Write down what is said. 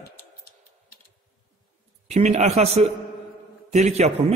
Pimin arkası delik yapılmış.